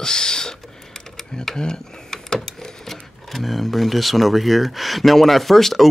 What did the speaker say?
Got that. And then bring this one over here. Now, when I first